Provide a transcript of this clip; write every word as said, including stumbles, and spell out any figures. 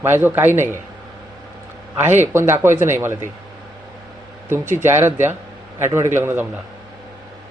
माझ्याजवळ काही नाही आहे. आहे पण दाखवायचं नाही मला ते. तुमची जाहिरात द्या, ॲटोमॅटिक लग्न जमणार.